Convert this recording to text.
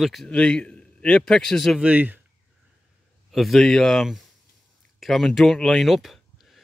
The apexes of the cammon don't line up.